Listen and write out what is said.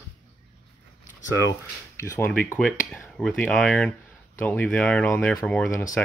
So you just want to be quick with the iron. Don't leave the iron on there for more than a second.